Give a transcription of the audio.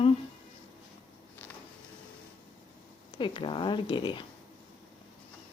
Tekrar geriye.